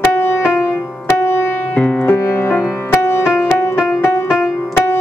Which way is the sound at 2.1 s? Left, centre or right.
Left.